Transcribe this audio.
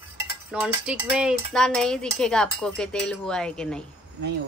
Non stick में इतना नहीं दिखेगा आपको कि तेल हुआ है कि नहीं। नहीं।